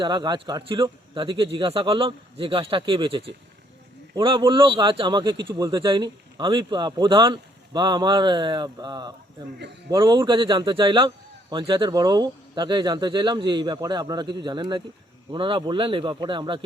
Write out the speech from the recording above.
যারা গাছ কাটছিল তাদেরকে জিজ্ঞাসা করলাম যে গাছটা কে বেচেছে। ওরা বলল গাছ আমাকে কিছু বলতে চাইনি। আমি প্রধান বা আমার বড়বাবুর কাছে জানতে চাইলাম, পঞ্চায়েতের বড়বাবু তাকে জানতে চাইলাম যে এই ব্যাপারে আপনারা কিছু জানেন নাকি। ওনারা বললেন এই ব্যাপারে আমরা।